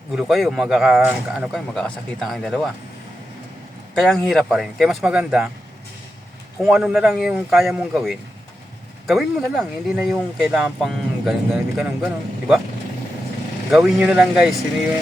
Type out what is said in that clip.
Gulo kayo, ano kayo, magkakasakitan kayong dalawa. Kaya ang hirap pa rin. Kaya mas maganda, kung ano na lang yung kaya mong gawin, gawin mo na lang. Hindi na yung kailangan pang ganun, ganun, ganun, ganun, di ba? Gawin nyo na lang, guys. Hindi.